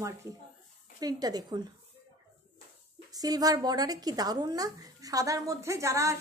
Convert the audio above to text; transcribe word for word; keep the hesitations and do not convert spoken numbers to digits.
আর কি। প্রিন্টটা দেখুন, সিলভার বর্ডারে কি দারুণ না? সাদার মধ্যে যারা।